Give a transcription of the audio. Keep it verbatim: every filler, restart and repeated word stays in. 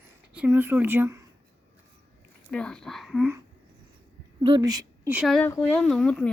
Şimdi soracağım. Biraz daha. Hı? Dur, bir işaret koyalım da unutmayalım.